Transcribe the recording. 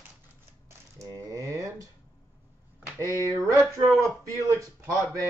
And a retro of Felix Potvin.